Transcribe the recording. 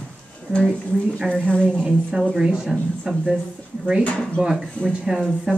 We are having a celebration of this great book, which has